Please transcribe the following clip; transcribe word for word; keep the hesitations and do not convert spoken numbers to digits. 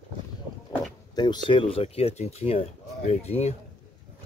Ó, tem os selos aqui, a tintinha verdinha.